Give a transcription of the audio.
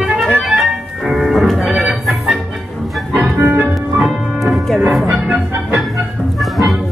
Kevin.